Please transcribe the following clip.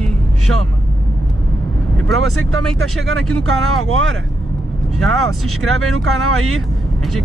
Chama. E pra você que também tá chegando aqui no canal agora, já ó, se inscreve aí no canal aí. A gente